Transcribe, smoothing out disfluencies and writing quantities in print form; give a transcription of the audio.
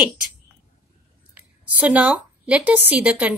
So now let us see the condition.